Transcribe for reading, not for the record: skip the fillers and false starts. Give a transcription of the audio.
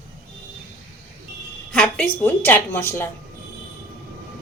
Half teaspoon chaat masala.